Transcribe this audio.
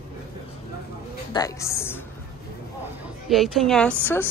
10. E aí tem essas.